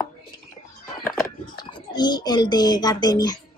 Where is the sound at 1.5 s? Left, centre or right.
Centre.